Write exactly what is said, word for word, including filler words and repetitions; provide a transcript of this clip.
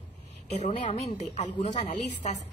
Erróneamente, algunos analistas